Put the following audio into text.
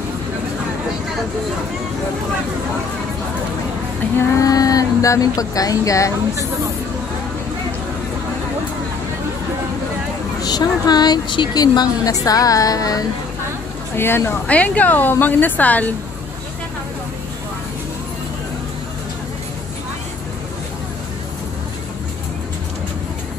Ayan, ang daming pagkain, guys. Shanghai Chicken Mang Inasal. Ayan o. Ayan ka o, Mang Inasal.